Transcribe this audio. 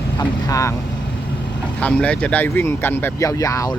ทำทาง ทำแล้วจะได้วิ่งกันแบบยาวๆ